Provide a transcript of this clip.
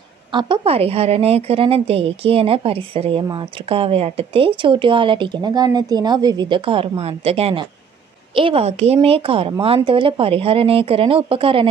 අප පරිහරණය කරන දේ කියන පරිසරය මාතෘකාව යටතේ චූටි ඔයාලට ඉගෙන ගන්න තියෙනවා විවිධ කර්මාන්ත ගැන. ඒ වගේම මේ කර්මාන්තවල පරිහරණය කරන උපකරණ.